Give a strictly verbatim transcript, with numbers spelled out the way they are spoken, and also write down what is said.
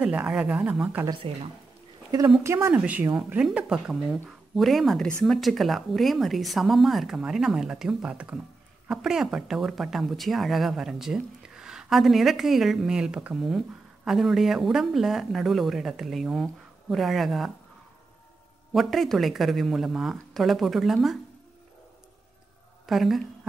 அதில் அழகாக நம்ம கலர் செய்யலாம். இதில் முக்கியமான விஷயம், ரெண்டு பக்கமும் ஒரே மாதிரி சிமெட்ரிக்கலாக ஒரே மாதிரி சமமாக இருக்க மாதிரி நம்ம எல்லாத்தையும் பார்த்துக்கணும். அப்படியாப்பட்ட ஒரு பட்டாம்பூச்சியை அழகாக வரைஞ்சி அதன் இறக்கைகள் மேல் பக்கமும் அதனுடைய உடம்புல நடுவில் ஒரு இடத்துலையும் ஒரு அழகாக ஒற்றை துளை கருவி மூலமாக துளை போட்டுடலாமா? பாருங்கள்.